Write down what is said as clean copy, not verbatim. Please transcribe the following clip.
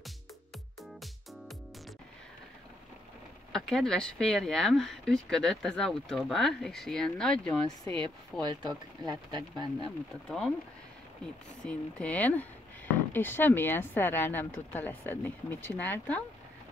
A kedves férjem ügyködött az autóba, és ilyen nagyon szép foltok lettek benne, mutatom, itt szintén, és semmilyen szerrel nem tudta leszedni. Mit csináltam?